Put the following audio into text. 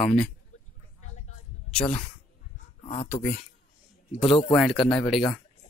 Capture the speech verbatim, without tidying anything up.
सामने। चलो आ तो गए, ब्लॉग को एंड करना ही पड़ेगा।